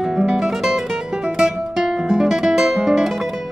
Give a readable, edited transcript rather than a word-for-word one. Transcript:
(no speech)